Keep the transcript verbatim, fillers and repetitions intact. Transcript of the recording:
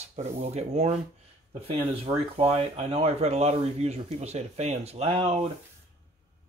But it will get warm. The fan is very quiet. I know I've read a lot of reviews where people say the fan's loud.